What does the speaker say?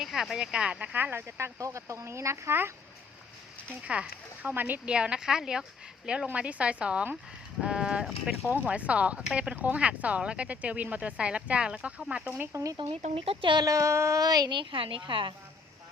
นี่ค่ะบรรยากาศนะคะ เราจะตั้งโต๊ะกันตรงนี้นะคะ นี่ค่ะ เข้ามานิดเดียวนะคะเลี้ยวเลี้ยวลงมาที่ซอย2เป็นโค้งหัวศอกไปเป็นโค้งหักศอกแล้วก็จะเจอวินมอเตอร์ไซค์รับจ้างแล้วก็เข้ามาตรงนี้ตรงนี้ตรงนี้ตรงนี้ก็เจอเลยนี่ค่ะนี่ค่ะ